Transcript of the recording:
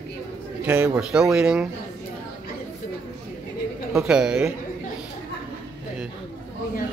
Okay, we're still waiting. Okay.